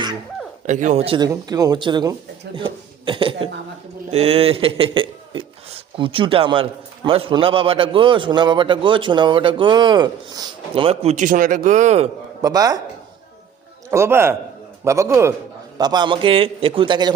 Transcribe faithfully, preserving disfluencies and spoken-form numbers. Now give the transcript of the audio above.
এই কীরকম হচ্ছে দেখুন, কীরকম হচ্ছে দেখুন। এ কুচুটা আমার, আমার সোনা বাবাটা গো, সোনা বাবাটা গো, সোনা বাবাটা গো, আমার কুচু সোনাটা গো। বাবা, ও বাবা, বাবা গো, বাবা আমাকে এক্ষুনি তাকে যখন।